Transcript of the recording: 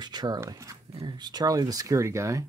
Charlie. There's Charlie, the security guy.